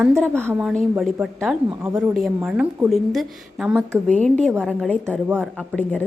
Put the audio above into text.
சந்திர பகவானையும் வழிபட்டால் அவருடைய மனம் குளிர்ந்து நமக்கு வேண்டிய வரங்களை தருவார் அப்படிங்கிறது.